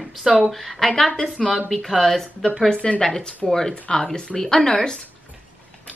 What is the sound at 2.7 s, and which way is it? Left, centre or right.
Speech, left.